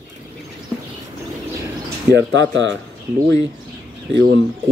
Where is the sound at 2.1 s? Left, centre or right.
Right.